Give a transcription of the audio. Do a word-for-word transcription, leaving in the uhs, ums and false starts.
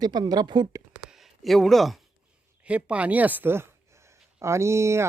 ते पंधरा फूट एवढं हे पाणी असतं आणि.